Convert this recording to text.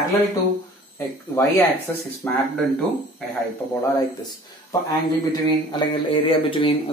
Parallel to y axis is mapped into a hyperbola like this. അപ്പൊ angle between അല്ലെങ്കിൽ area between.